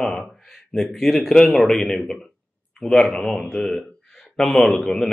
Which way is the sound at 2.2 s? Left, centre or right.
Centre.